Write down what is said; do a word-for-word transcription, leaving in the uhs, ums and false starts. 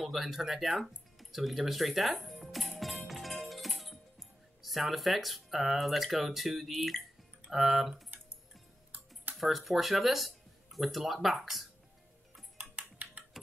We'll go ahead and turn that down so we can demonstrate that. Sound effects. Uh, let's go to the um, first portion of this with the lock box.